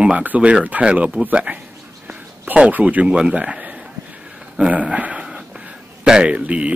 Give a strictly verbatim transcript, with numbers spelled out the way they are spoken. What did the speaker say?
马克斯韦尔·泰勒不在，炮术军官在，嗯，代理。